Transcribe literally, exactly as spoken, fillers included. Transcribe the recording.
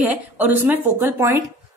है और उसमें फोकल पॉइंट।